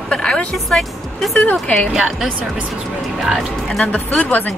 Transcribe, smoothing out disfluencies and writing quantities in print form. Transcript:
But I was just like, this is okay. Yeah, the service was really bad. And then the food wasn't